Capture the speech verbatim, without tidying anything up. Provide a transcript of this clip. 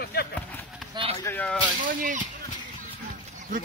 Ай-яй-яй.